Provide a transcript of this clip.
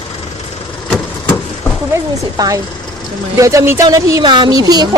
คุณไม่มีสิทธิ์ไป เดี๋ยวจะมีเจ้าหน้าที่มา มีพี่